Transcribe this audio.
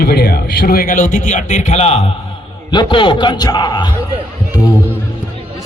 শুরু হয়ে গেল দ্বিতীয়ার্ধের খেলা। লক্ষ্য কাঞ্চা। তো।